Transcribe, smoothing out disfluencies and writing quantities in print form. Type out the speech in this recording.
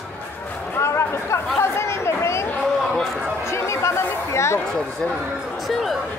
All right, we've got cousin in the ring. Jimmy, πάμε νηφιά. Δεν το ξέρεις, ε. Ξέρω.